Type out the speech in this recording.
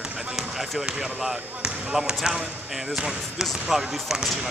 I feel like we got a lot more talent, and this is probably the funnest team.